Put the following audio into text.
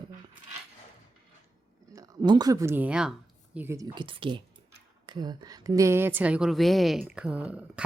뭉클분이에요. 이게 이렇게 두 개. 근데 제가 이거를 왜